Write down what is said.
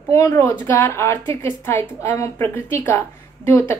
पूर्ण रोजगार, आर्थिक स्थायित्व एवं प्रगति का द्योतक।